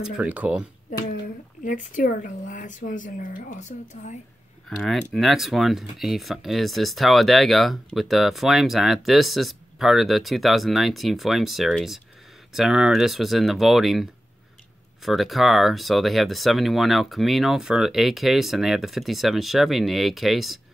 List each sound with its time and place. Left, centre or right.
0.2 s speech: centre
1.6 s a woman's voice: left
4.6 s speech: centre
15.0 s speech: centre